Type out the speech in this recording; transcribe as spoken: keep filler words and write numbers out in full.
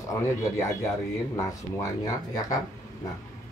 Soalnya juga diajarin, nah semuanya ya kan. Nah.